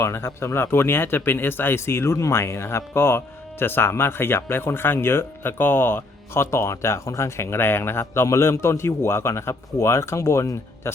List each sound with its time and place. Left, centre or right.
0.0 s speech: left